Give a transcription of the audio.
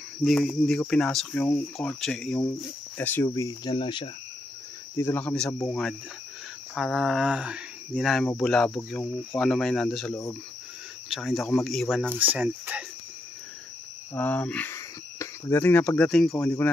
Hindi ko pinasok yung kotse, yung SUV. Diyan lang siya. Dito lang kami sa bungad. Para hindi na mabulabog yung kung ano may nando sa loob. Tsaka hindi ako mag-iwan ng scent. Pagdating na pagdating ko, hindi ko na